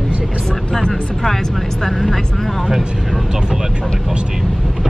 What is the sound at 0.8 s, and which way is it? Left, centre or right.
Speech, left.